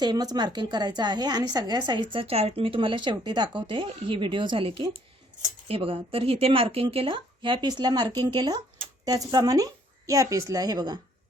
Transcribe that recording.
सेमच मार्किंग करायचं आहे आणि सगळ्या साईजचा चार्ट मी तुम्हाला शेवटी दाखवते ही व्हिडिओ झाली की. हे बघा, तर इथे मार्किंग केलं, ह्या पीसला मार्किंग केलं, त्याचप्रमाणे या पीसला. हे बघा.